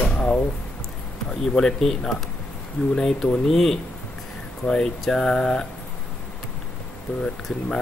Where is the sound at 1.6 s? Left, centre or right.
Centre.